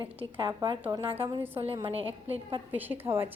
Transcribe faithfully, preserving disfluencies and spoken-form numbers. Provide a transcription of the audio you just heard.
একটি খাবার। তো নাগামরিচ হলে মানে এক প্লেট ভাত বেশি খাওয়া যায়।